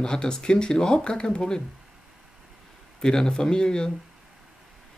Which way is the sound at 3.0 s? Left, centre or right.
Centre.